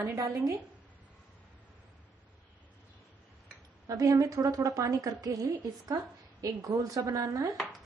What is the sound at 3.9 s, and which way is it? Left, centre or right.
A woman's voice, right.